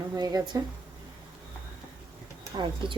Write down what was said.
হয়ে গেছে। আর কিছু।